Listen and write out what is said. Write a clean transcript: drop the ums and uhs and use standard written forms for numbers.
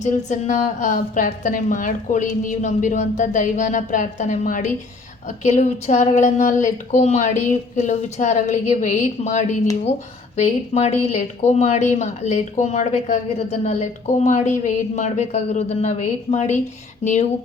ಏಂಜಲ್ಸನ್ನು ಪ್ರಾರ್ಥನೆ ಮಾಡ್ಕೊಳ್ಳಿ. ನೀವು ನಂಬಿರುವಂಥ ದೈವನ ಪ್ರಾರ್ಥನೆ ಮಾಡಿ. ಕೆಲವು ವಿಚಾರಗಳನ್ನು let go ಮಾಡಿ, ಕೆಲವು ವಿಚಾರಗಳಿಗೆ ವೆಯ್ಟ್ ಮಾಡಿ. ನೀವು ವೆಯ್ಟ್ ಮಾಡಿ, let go ಮಾಡಿ. Let go ಮಾಡಬೇಕಾಗಿರೋದನ್ನು let go ಮಾಡಿ, ವೆಯ್ಟ್ ಮಾಡಬೇಕಾಗಿರೋದನ್ನು ವೆಯ್ಟ್ ಮಾಡಿ. ನೀವು.